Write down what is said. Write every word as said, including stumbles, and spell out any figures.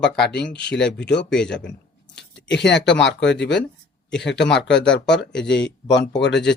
বা কাটিং সেলাই ভিডিও পেয়ে যাবেন। এখানে একটা মার্ক করে দিবেন। এখানে একটা মার্ক করে দেওয়ার পর এই যে বন পকেটের যে।